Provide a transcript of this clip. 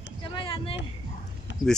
Ya me gané.